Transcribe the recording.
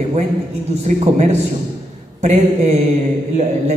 Fuente, Industria y Comercio, la